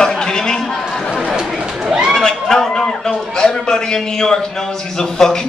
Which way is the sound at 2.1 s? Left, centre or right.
Centre.